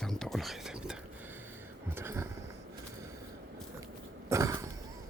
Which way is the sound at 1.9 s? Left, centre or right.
Centre.